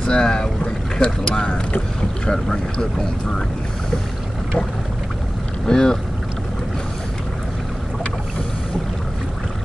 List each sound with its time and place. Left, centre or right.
0.0 s speech: left
5.7 s speech: centre